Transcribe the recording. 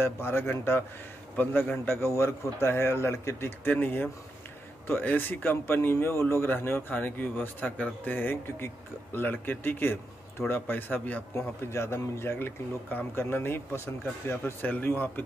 है, 12 घंटा 15 घंटा का वर्क होता है, लड़के टिकते नहीं हैं। तो ऐसी कंपनी में वो लोग रहने और खाने की व्यवस्था करते हैं, क्योंकि लड़के टिके, थोड़ा पैसा भी आपको वहाँ पे ज़्यादा मिल जाएगा, लेकिन लोग काम करना नहीं पसंद करते या फिर सैलरी वहाँ पे।